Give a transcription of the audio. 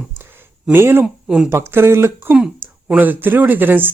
மேலும் உன் பக்தர்களுக்கும் உனது திருவடி.